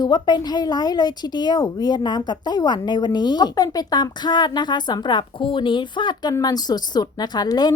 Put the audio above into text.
ถือว่าเป็นไฮไลท์เลยทีเดียว เวียดนามกับไต้หวันในวันนี้ ก็เป็นไปตามคาดนะคะสำหรับคู่นี้ฟาดกันมันสุดๆนะคะ เล่น